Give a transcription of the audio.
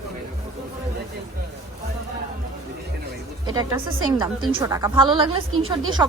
এটা একটা আছে, সেম দাম 300 টাকা। ভালো লাগলে স্ক্রিনশট দিয়ে সব।